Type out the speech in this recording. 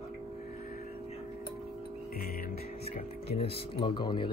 And it's got the Guinness logo on the other